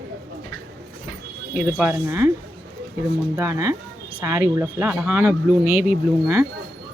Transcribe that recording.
இது பாருங்கள், இது முந்தான சாரீ உள்ள ஃபுல்லாக அழகான ப்ளூ, நேவி ப்ளூங்க.